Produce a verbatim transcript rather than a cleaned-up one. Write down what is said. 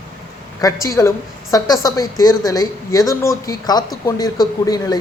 கட்சிகளும் சட்டசபை தேர்தலை எதிர்நோக்கி காத்து கொண்டிருக்கக்கூடிய நிலை.